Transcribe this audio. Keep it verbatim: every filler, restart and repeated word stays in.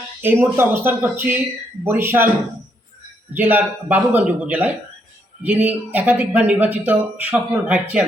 এই মুহূর্তে অবস্থান করছি বরিশাল জেলার বাবুগঞ্জ উপজেলায়, যিনি একাধিকবার নির্বাচিত সফল ভাইস চেয়ারম্যান।